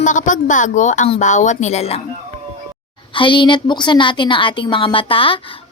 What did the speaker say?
Makapagbago ang bawat nilalang. Halina't buksan natin ang ating mga mata.